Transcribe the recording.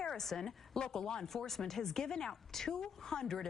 Comparison, local law enforcement has given out 200.